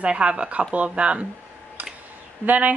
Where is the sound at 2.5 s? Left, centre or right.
Right.